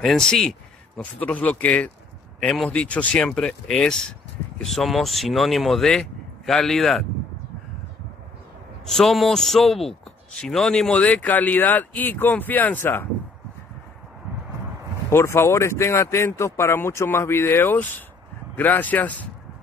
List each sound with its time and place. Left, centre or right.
0.0 s a man's voice: centre
0.9 s a man's voice: left; by 7.1 s centre
8.8 s a man's voice: centre
11.1 s speech: left
15.0 s speech: left